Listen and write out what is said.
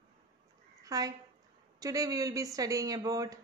Hi, today we will be studying about